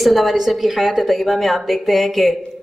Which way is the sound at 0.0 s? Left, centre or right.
Centre.